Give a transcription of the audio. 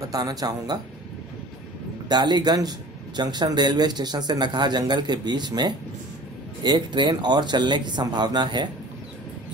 बताना चाहूँगा, Daliganj junction railway station से नकहा जंगल के बीच में एक ट्रेन और चलने की संभावना है।